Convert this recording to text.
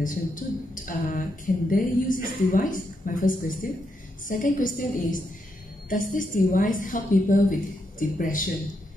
So, can they use this device? My first question. Second question is, does this device help people with depression?